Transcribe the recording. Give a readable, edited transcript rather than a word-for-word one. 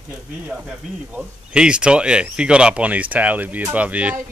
He's tall. Yeah, if he got up on his tail, he'd be above you.